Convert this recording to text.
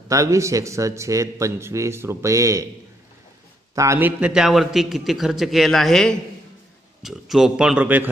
27 x छेद 25 रुपये. तर अमितने त्यावरती किती खर्च केला आहे? 54 रुपये.